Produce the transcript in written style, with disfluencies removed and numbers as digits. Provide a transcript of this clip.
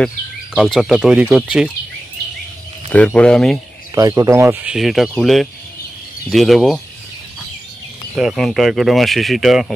কালচারটা তৈরি করছি। তো এরপরে আমি ট্রাইকোডার্মার শিশিটা খুলে দিয়ে দেবো। তো এখন ট্রাইকোডার্মার শিশিটা